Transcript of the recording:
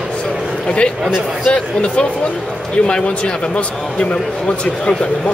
Okay, on the fourth one, you might want to have a you might want to program your.